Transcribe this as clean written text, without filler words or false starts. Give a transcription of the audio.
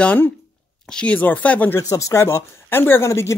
She is our 500 subscriber, and we're going to be giving